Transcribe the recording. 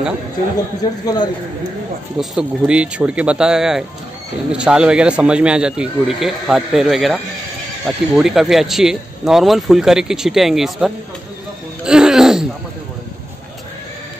दोस्तों, घोड़ी छोड़ के बताया है, यानी चाल वगैरह समझ में आ जाती है घोड़ी के हाथ पैर वगैरह। बाकी घोड़ी काफ़ी अच्छी है, नॉर्मल फुलकारी की छींटे आएंगी इस पर।